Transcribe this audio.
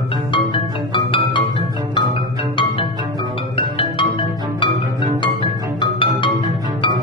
(no speech)